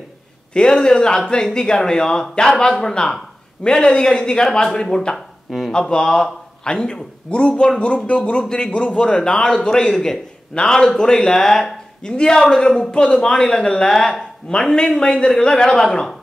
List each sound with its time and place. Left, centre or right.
0.5 s a man's voice: centre